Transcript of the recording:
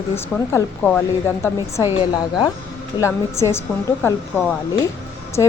తీసుకొని కలుపుకోవాలి. ఇదంతా మిక్స్ అయ్యేలాగా ఇలా మిక్స్ చేసుకుంటూ కలుపుకోవాలి.